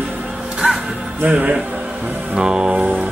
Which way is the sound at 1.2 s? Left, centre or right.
Right.